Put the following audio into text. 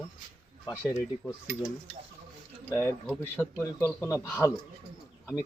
পাশে রেডি করছি জমি। তাই এর ভবিষ্যৎ পরিকল্পনা ভালো। আমি।